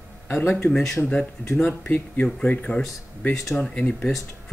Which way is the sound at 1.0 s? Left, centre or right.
Centre.